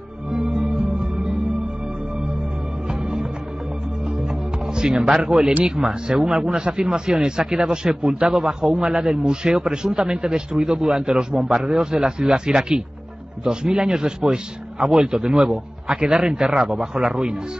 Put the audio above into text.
Sin embargo, el enigma, según algunas afirmaciones, ha quedado sepultado bajo un ala del museo presuntamente destruido durante los bombardeos de la ciudad iraquí. 2000 años después, ha vuelto de nuevo a quedar enterrado bajo las ruinas.